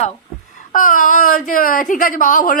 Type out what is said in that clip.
ও বাবা বলছে ঠিক আছে, বাবা বলে।